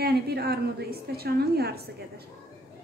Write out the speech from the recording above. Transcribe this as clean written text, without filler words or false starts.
Yəni bir armudu stəkanın yarısı qədər.